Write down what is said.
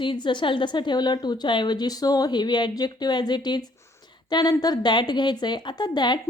Is जशाल तसं ठेवलं, टूच्या ऐवजी so, heavy adjective as it is. त्यानंतर दॅट घ्यायचं आहे. आता दॅट.